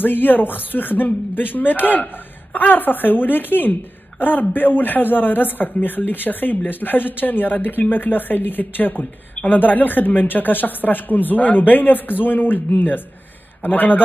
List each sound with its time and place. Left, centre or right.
0.0 s a woman's voice: left